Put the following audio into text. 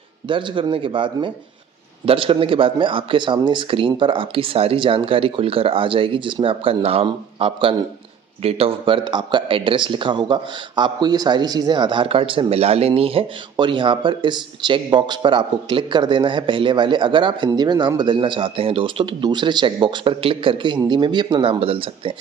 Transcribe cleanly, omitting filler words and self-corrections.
दर्ज करने के बाद में आपके सामने स्क्रीन पर आपकी सारी जानकारी खुलकर आ जाएगी, जिसमें आपका नाम, आपका date of birth, आपका एड्रेस लिखा होगा। आपको ये सारी चीज़ें आधार कार्ड से मिला लेनी है और यहाँ पर इस चेक बॉक्स पर आपको क्लिक कर देना है पहले वाले। अगर आप हिंदी में नाम बदलना चाहते हैं दोस्तों तो दूसरे चेक बॉक्स पर क्लिक करके हिंदी में भी अपना नाम बदल सकते हैं।